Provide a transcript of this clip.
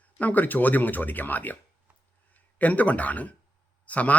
നമുക്കൊരു ചോദ്യം അങ്ങ് ചോദിക്കാം ആദ്യം. എന്തുകൊണ്ടാണ്